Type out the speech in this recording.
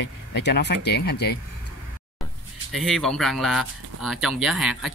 Để cho nó phát triển anh chị. Thì hy vọng rằng là trồng giảo hạt ở.